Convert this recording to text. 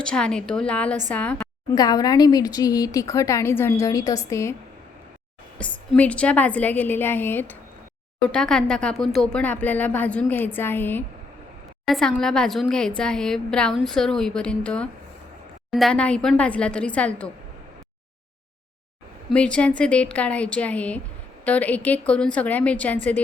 छान येतो लाल असा. गावरानी मिरची ही तिखट आणि झणझणीत असते. मिरच्या भाजल्या गेलेल्या आहेत. छोटा कांदा कापून तो पण आपल्याला भाजून घ्यायचा आहे. चांगला भाजून घ्यायचा आहे ब्राऊनसर होईपर्यंत. कांदा नाही पण भाजला तरी चालतो. मिरच्यांचे देठ काढायचे आहे, तर एक एक करून सगळ्या मिरच्यांचे देठ.